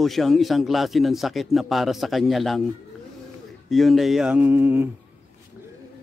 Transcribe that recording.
Siyang isang klase ng sakit na para sa kanya lang. Yun ay ang